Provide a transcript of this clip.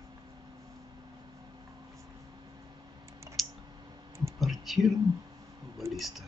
Импортируем футболиста.